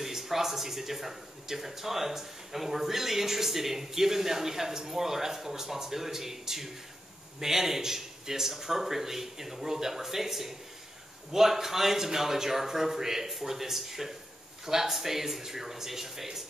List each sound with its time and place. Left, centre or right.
0.0 s speech: centre